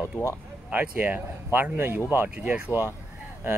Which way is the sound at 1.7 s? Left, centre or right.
Right.